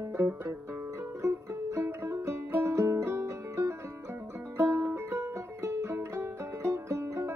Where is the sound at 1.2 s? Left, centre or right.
Right.